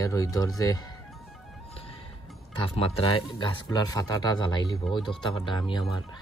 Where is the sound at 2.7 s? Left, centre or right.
Left.